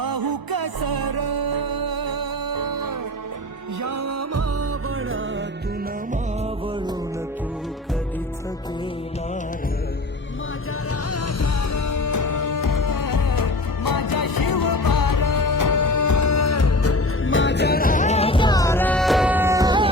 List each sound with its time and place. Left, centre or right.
0.0 s music: right
3.8 s music: right
11.1 s music: left; by 19.9 s centre